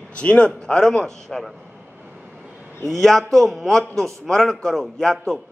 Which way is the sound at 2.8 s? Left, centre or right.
Centre.